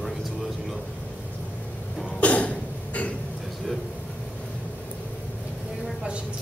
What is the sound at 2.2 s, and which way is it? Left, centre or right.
Cough, left.